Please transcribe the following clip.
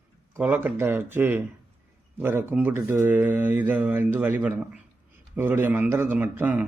கொலக்கட்டை வச்சு இவரை கும்பிட்டுட்டு இதை வந்து வழிபடணும். இவருடைய மந்திரத்தை மட்டும்.